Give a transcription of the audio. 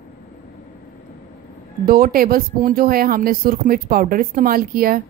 2 tablespoon जो है हमने सुर्ख मिर्च पाउडर इस्तेमाल किया है।